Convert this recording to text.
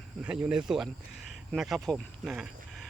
นะอยู่ในสวน นะครับผมนะ